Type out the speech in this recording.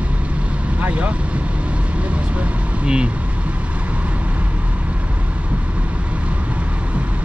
Ah, yeah.